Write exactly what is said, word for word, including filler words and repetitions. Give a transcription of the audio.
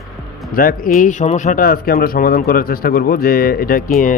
যাক, এই সমস্যাটা আজকে আমরা সমাধান করার চেষ্টা করব যে এটা কি।